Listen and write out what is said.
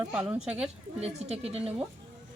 পালং শাকের লেচিটা কেটে নেব।